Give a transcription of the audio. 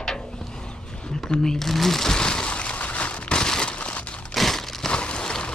Baka may laman.